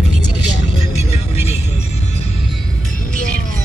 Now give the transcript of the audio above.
নিজেকে সামলাতে না পেরে তীরের।